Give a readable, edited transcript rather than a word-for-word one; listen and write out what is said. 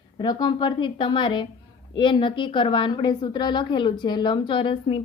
રકમ પરથી તમારે એ નક્કી કરવાનું. આપણે સૂત્ર લખેલું છે, લંબચોરસની.